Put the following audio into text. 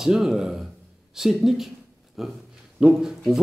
C'est ethnique. Hein. Donc on voit.